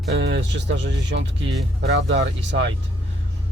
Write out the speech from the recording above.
Z 360 radar i sight.